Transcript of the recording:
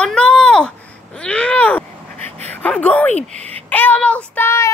No! I'm going Elmo style!